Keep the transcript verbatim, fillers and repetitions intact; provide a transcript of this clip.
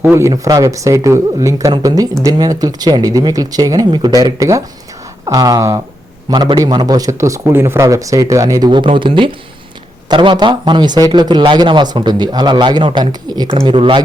School infra website link అని ఉంటుంది. దీని మీద క్లిక్ చేయండి. దీని మీద క్లిక్ చేయగానే మీకు డైరెక్ట్గా మనబడి మన భవిష్యత్తు school infra website అనేది ఓపెన్ అవుతుంది. తర్వాత మనం ఈ సైట్లోకి లాగిన్ అవ్వాల్సి ఉంటుంది. అలా లాగిన్ అవడానికి ఇక్కడ మీరు లాగిన్.